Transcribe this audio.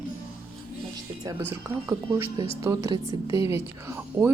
Бачите, ця безрукавка коштує 139.